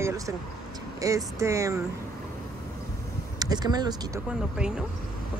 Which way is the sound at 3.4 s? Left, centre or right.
Centre.